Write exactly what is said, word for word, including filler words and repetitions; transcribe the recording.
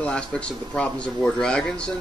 Aspects of the problems of War Dragons and